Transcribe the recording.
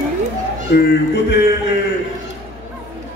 Kote.